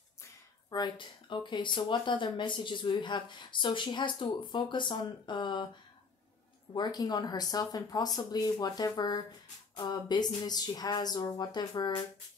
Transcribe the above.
Right, okay, so what other messages we have? So she has to focus on working on herself and possibly whatever business she has or whatever.